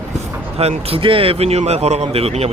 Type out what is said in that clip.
한 두 개 avenue만 걸어가면 되거든요.